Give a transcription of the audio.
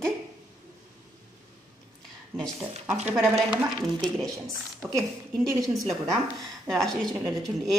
Okay, next after parabola ఏంటమ్మా? Integrations. Okay, ఇంటిగ్రేషన్స్లో కూడా last చూడండి.